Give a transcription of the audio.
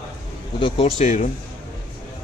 Bu da Corsair'ın.